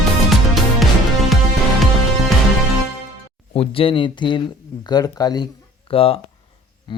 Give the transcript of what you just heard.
उज्जैन येथील गडकालिका.